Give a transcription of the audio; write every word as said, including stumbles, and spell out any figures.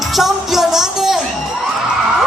Champion natin.